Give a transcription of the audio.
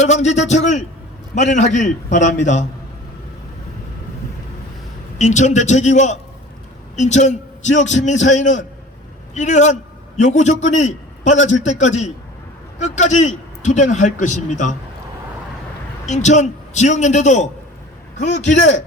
방지 대책을 마련하길 바랍니다. 인천대책위와 인천 지역 시민사회는 이러한 요구 조건이 받아질 때까지 끝까지 투쟁할 것입니다. 인천 지역연대도 그 길에